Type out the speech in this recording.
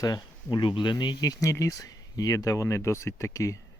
Це улюблений їхній ліс, є де вони досить такі.